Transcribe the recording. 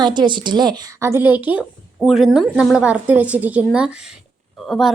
മാറ്റി വെച്ചിട്ടില്ലേ, അതിലേക്ക് ഉഴുന്നും നമ്മൾ വറുത്ത് വെച്ചിരിക്കുന്ന.